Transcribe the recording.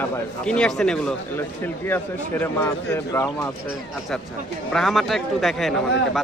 কি নিয়ে আসছেন এগুলো? সিল্কি আছে, সেরেমা আছে, ব্রাহ্মা আছে। আচ্ছা আচ্ছা, ব্রাহ্মাটা একটু দেখায় আমাদেরকে।